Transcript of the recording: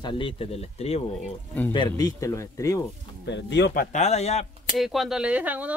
Saliste del estribo o perdiste los estribos, perdió patada ya. Y cuando le dicen a uno